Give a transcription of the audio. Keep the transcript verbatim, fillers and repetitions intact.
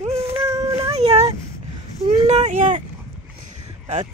No, not yet. Not yet. But